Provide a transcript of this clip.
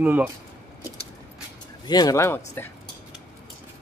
Mo mak. Riang lang mak chite.